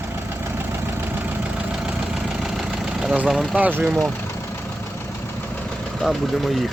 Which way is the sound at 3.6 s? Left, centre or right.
Right.